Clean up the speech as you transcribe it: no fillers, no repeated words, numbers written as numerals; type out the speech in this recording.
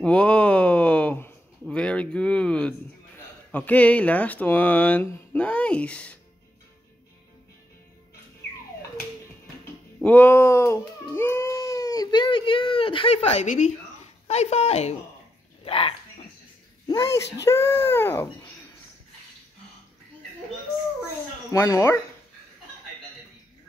Whoa, very good. Okay, last one. Nice. Whoa, yay, very good. High five, baby. High five. Ah, nice job. One more?